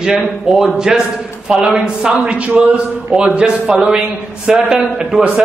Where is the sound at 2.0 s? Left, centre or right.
Right.